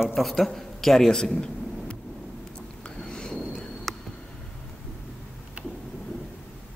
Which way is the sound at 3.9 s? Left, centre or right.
Centre.